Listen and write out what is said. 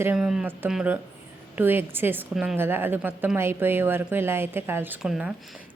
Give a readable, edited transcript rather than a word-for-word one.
మొత్తం 2 ఎగ్స్ వేసుకున్నాం కదా, అది మొత్తం అయిపోయే వరకు ఇలా అయితే కాల్చుకున్నా.